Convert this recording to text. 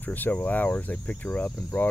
After several hours, they picked her up and brought